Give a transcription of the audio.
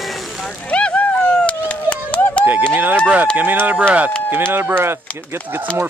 Okay, give me another breath. Give me another breath. Give me another breath. Get some more.